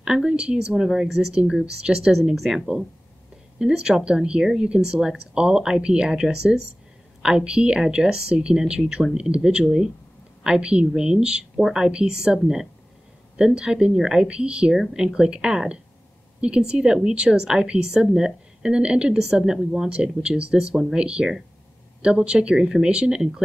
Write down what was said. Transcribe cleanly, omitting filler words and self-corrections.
I'm going to use one of our existing groups just as an example. In this dropdown here, you can select all IP addresses, IP address, so you can enter each one individually, IP range, or IP subnet. Then type in your IP here and click Add. You can see that we chose IP subnet and then entered the subnet we wanted, which is this one right here. Double check your information and click